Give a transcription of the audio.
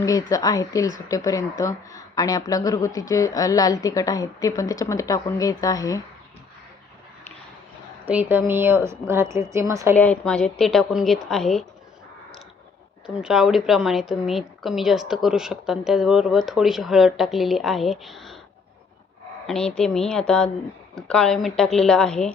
घ्यायचं आहे तेल सुटेपर्यंत आणि आपला घरगुती जे लाल तिखट आहे ते पण त्याच्यामध्ये टाकून घ्यायचं आहे. तर इथं मी घरातले जे मसाले आहेत माझे ते टाकून घेत आहे. तुमच्या आवडीप्रमाणे तुम्ही कमी जास्त करू शकता. आणि त्याचबरोबर थोडीशी हळद टाकलेली आहे आणि इथे मी आता काळं मीठ टाकलेलं आहे.